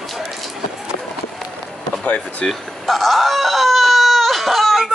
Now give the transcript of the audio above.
I'll pay for two.